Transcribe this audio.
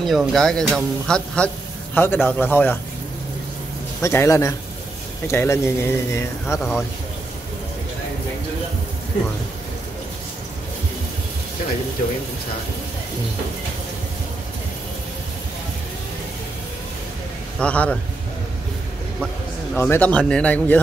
Vô một cái xong hết hết hết cái đợt là thôi à. Nó chạy lên nè, nó chạy lên nhẹ nhẹ nhẹ nhẹ hết rồi thôi. Cái này trong trường em cũng xài. Ừ. Đó, hết rồi. Rồi mấy tấm hình này ở đây cũng dễ.